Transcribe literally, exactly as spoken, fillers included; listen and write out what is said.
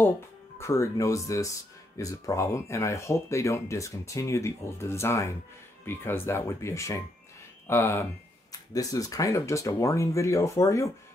Hope Keurig knows this is a problem, and I hope they don't discontinue the old design, because that would be a shame. Um, this is kind of just a warning video for you.